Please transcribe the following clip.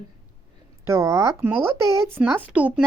Так, молодець. Наступне.